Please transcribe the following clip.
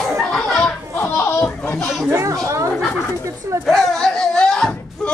No jo, ale zase ještě přilepí.